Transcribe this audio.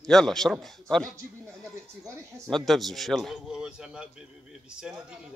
يلا شرب، allez. ما تدبزوش، يلا. وزعما بالسند.